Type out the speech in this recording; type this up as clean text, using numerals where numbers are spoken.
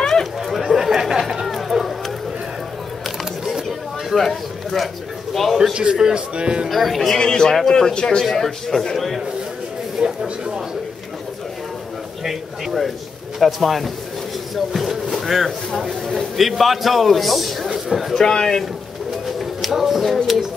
Correct. Correct. Purchase first, then. You can use Do I have to purchase first? Purchase first. Hey, that's mine. Here. Need bottles. Trying.